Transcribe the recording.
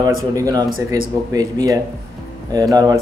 Narwhal studio के नाम से फेसबुक पेज भी है, नारवाल।